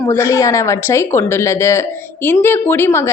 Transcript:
முதலியனவற்றை கொண்டுள்ளது. இந்திய குடிமகன்.